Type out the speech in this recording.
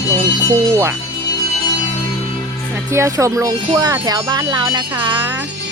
โรงคั่ว มาเที่ยวชมโรงคั่วแถวบ้านเรานะคะ